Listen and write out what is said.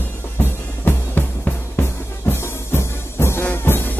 (no speech)